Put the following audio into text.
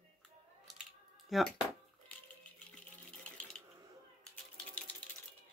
Ja.